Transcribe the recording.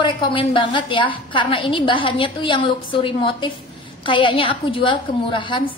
Rekomen banget ya, karena ini bahannya tuh yang luxury motif. Kayaknya aku jual kemurahan.